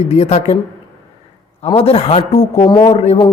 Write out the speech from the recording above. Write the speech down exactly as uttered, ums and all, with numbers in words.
দিয়ে থাকেন। আমাদের হাঁটু, কোমর এবং।